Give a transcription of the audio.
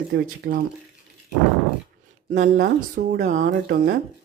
எடுத்து வச்சுக்கலாம். நல்லா சூடு ஆறட்டுங்க.